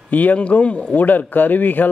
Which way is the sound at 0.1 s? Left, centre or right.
Left.